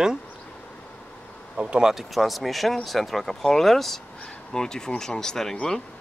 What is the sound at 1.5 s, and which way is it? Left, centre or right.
Speech, right.